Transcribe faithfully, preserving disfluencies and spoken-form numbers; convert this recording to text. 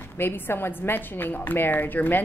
Maybe someone's mentioning marriage or mentioning